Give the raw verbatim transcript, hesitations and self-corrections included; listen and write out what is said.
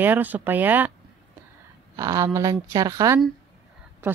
Supaya uh, melancarkan.